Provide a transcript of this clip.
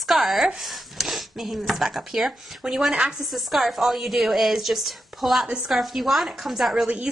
Scarf, let me hang this back up here. When you want to access the scarf, all you do is just pull out the scarf you want. It comes out really